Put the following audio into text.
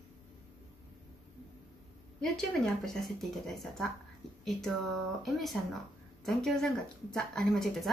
YouTube にアップさせていただいたエメさんの残響散歌、あれ間違えた。